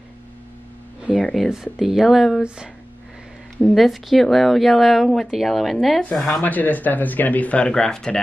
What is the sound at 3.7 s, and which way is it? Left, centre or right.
Speech, centre.